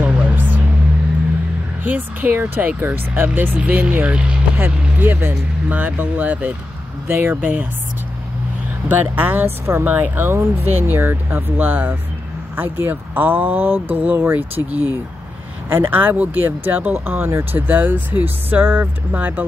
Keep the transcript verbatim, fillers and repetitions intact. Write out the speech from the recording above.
Followers. His caretakers of this vineyard have given my beloved their best. But as for my own vineyard of love, I give all glory to you, and I will give double honor to those who served my beloved.